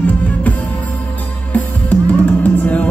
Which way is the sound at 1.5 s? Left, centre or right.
Left.